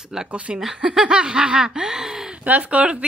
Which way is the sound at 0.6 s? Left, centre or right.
Centre.